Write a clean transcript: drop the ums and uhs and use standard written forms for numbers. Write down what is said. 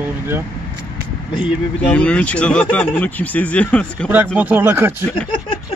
Olur diyor. Ben 20 bin 20 bin çıksa zaten bunu kimse izleyemez. Bırak motorla kaçıyor.